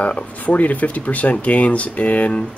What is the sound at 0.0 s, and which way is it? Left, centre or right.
Speech, left.